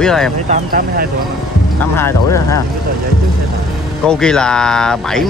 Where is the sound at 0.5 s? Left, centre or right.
Right.